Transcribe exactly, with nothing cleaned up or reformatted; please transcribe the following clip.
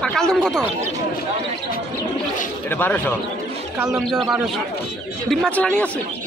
আর কালদম কত? এটা বারোশো। কালদম জোড়া বারোশো। ডিম বাচ্চা রানি আছে?